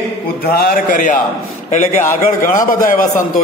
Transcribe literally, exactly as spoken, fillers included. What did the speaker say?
ઉદ્ધાર કર્યા. એટલે કે આગળ ઘણા બધા એવા સંતો.